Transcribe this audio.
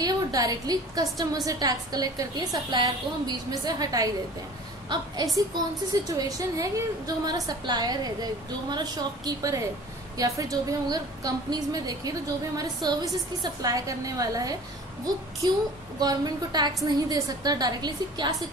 वो directly customer से tax collect करती है, सप्लायर को हम बीच में से हटा ही देते हैं। अब ऐसी कौन सी सिचुएशन है कि जो हमारा सप्लायर है, जो हमारा शॉपकीपर है, या फिर जो भी हम अगर कंपनीज में देखें तो जो भी हमारे सर्विसेज की सप्लाई करने वाला है, वो क्यों गवर्नमेंट को टैक्स नहीं दे सकता डायरेक्टली? ऐसी क्या